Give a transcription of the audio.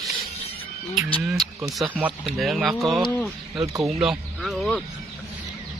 កូនសិស្សមាត់តំណងមកក៏នៅគ្រូម្ដង។